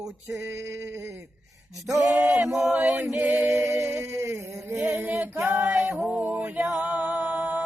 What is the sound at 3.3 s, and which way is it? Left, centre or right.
Chant, right.